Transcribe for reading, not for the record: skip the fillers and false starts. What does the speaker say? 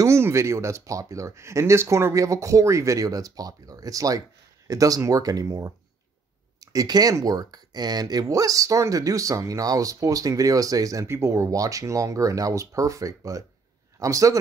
Doom video that's popular. In this corner, we have a Corey video that's popular. It's like, it doesn't work anymore. It can work, and it was starting to do some. You know, I was posting video essays and people were watching longer, and that was perfect, but I'm still going